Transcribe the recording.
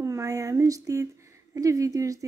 معايا من جديد على فيديو جديد.